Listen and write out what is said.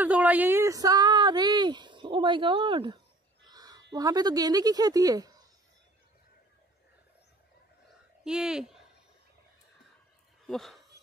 थोड़ा ये सारे, ओ my God, वहां पे तो गेंदे की खेती है। ये।